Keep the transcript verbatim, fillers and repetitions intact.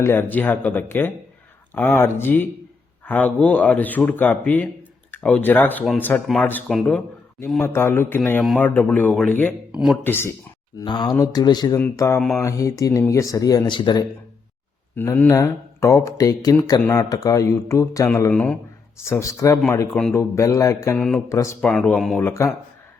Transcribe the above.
ಅರ್ಜಿ ಹಾಕೋದಕ್ಕೆ ಆ ಅರ್ಜಿ ಹಾಗೂ ಆ ರಿಸೀವ್ಡ್ ಕಾಪಿ, ಅವು ಜೆರಾಕ್ಸ್ ಒಂದು ಸೆಟ್ ಮಾಡಿಸಿಕೊಂಡು ನಿಮ್ಮ ತಾಲೂಕಿನ M R W ಒಗಳಿಗೆ ಮುಟ್ಟಿಸಿ. ನಾನು ತಿಳಿಸಿದಂಥ ಮಾಹಿತಿ ನಿಮಗೆ ಸರಿ ಅನಿಸಿದರೆ ನನ್ನ top tech in Karnataka YouTube ಚಾನಲನ್ನು ಸಬ್ಸ್ಕ್ರೈಬ್ ಮಾಡಿಕೊಂಡು ಬೆಲ್ ಐಕನನ್ನು ಪ್ರೆಸ್ ಮಾಡುವ ಮೂಲಕ.